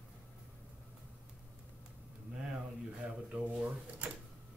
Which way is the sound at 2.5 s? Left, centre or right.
Right.